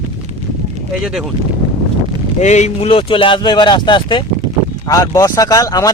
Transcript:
এই যে দেখুন, এই মূলো চলে আসবে এবার আস্তে আস্তে। আর বর্ষাকাল।